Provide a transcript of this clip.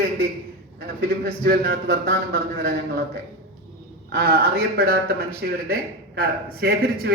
വേണ്ടി ഫിലിം ഫെസ്റ്റിവലിനകത്ത് വർത്തമാനം പറഞ്ഞവരാ ഞങ്ങളൊക്കെ. അറിയപ്പെടാത്ത മനുഷ്യരുടെ ശേഖരിച്ചു.